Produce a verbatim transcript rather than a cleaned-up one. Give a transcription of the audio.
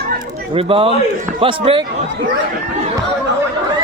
Rebound. Fast break.